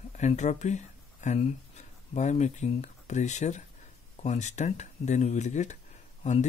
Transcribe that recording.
Entropy, and by making pressure constant, then we will get on.